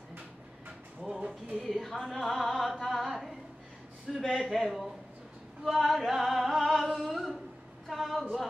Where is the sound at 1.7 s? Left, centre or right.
Centre.